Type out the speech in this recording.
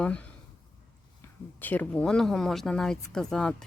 Червоного, можна навіть сказати.